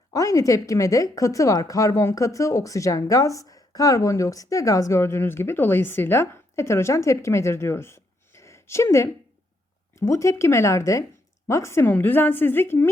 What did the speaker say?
Aynı tepkimede katı var. Karbon katı, oksijen gaz, karbondioksit de gaz gördüğünüz gibi. Dolayısıyla heterojen tepkimedir diyoruz. Şimdi bu tepkimelerde maksimum düzensizlik.